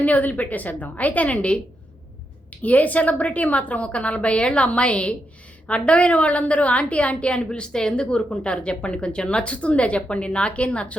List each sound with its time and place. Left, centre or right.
0.0 s a woman's voice: left
2.5 s a woman's voice: left